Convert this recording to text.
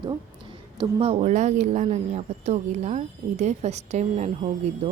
ತುಂಬ ಒಳಗೆಲ್ಲ ನಾನು ಯಾವತ್ತೂ ಹೋಗಿಲ್ಲ, ಇದೇ ಫಸ್ಟ್ ಟೈಮ್ ನಾನು ಹೋಗಿದ್ದು.